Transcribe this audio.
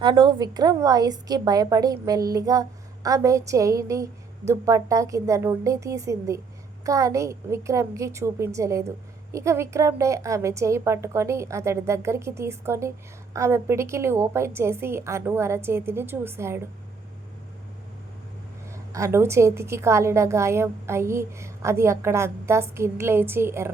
అను Vikram voice కి భయపడి మెల్లిగా ఆమె చేయిని దుపట్టా కింద నుండి తీసింది. కానీ విక్రమ్ కి చూపించలేదు. ఇక విక్రమ్ నే ఆమె చేయి పట్టుకొని అతడి దగ్గరికి తీసుకొని ఆమె పిడికిలి ఓపెన్ చేసి అను అరచేతిని చూశాడు. అను చేతికి కాలిన గాయం అయ్యి అది అక్కడ అంతా స్కిన్ లేచి.